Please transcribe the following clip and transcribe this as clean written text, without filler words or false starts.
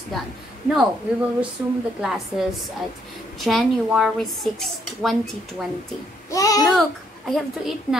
Done. No, we will resume the classes at January 6, 2020. Yay! Look, I have to eat now.